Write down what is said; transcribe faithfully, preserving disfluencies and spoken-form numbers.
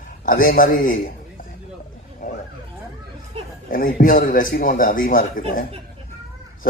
அதே மாதிரி ஏன்னா இப்பயே அவருக்கு ரசிகர் மன்றம் அதிகமாக இருக்குது.